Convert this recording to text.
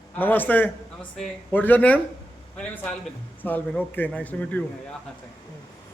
Namaste. Namaste. What is your name? My name is Albin. Salvin. Okay, nice to meet you. Yeah, thank you.